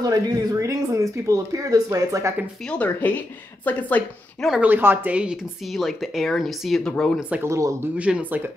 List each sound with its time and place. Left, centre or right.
0.0 s speech: right
2.7 s speech: centre
4.6 s speech: right
5.7 s speech: centre
7.2 s speech: centre
7.4 s speech: right
8.0 s speech: centre